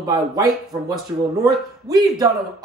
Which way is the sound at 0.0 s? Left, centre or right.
Centre.